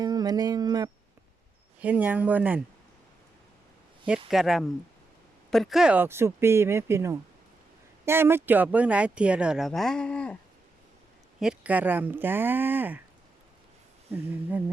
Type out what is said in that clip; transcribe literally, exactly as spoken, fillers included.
มาแนงมับ เห็นหยังบ่นั่น เห็ดกะหล่ำ เพิ่นเคยออกสุปีไหมพี่น้อง ยายมาจอบเบิ่งหลายเที่ยแล้วล่ะว่า เห็ดกะหล่ำจ้า นั่น